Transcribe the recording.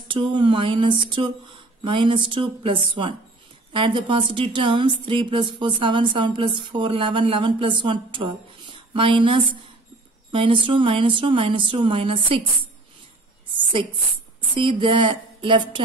2 minus 2 minus 2 plus 1. Add the positive terms, 3 plus 4 7, 7 plus 4 11, 11 plus 1 12. Minus minus 2 minus 2 minus 2 minus 6 6. See the left.